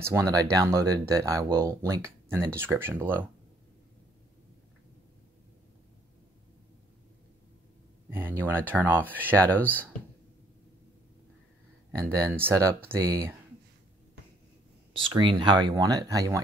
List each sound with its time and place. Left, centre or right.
0.0 s speech: centre
8.1 s speech: centre
11.9 s speech: centre
15.0 s speech: right